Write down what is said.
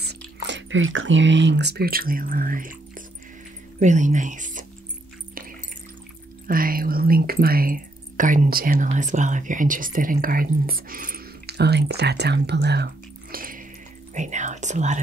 Very clearing, spiritually aligned. Really nice. I will link my garden channel as well if you're interested in gardens. I'll link that down below. Right now, it's a lot of